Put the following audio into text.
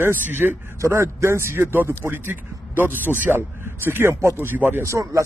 Un sujet, ça doit être un sujet d'ordre politique, d'ordre social. Ce qui importe aux Ivoiriens. La